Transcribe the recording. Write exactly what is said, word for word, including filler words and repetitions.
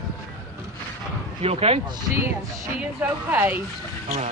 You okay? She, she is okay. All right.